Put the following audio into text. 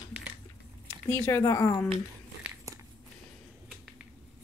These are the